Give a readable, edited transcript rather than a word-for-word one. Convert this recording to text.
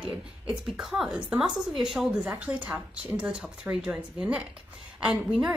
It's because the muscles of your shoulders actually attach into the top three joints of your neck. And we know